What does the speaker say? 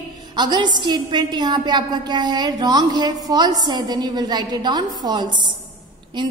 अगर स्टेटमेंट यहाँ पे आपका क्या है, रॉन्ग है, फॉल्स है, then you will write it down false. In.